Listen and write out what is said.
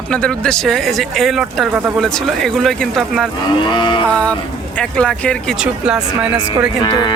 আপনাদের উদ্দেশ্যে এই যে এই লটটার কথা বলেছিল, এগুলোই কিন্তু আপনার 1 লাখের কিছু প্লাস মাইনাস করে কিন্তু।